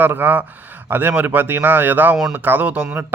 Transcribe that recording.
இருக்கான். அதே மாதிரி பார்த்தீங்கன்னா ஏதாவது ஒன்று கதவு திறந்தோன்னே.